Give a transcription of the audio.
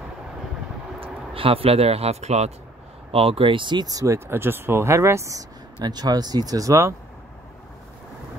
Half leather, half cloth, all grey seats with adjustable headrests and child seats as well.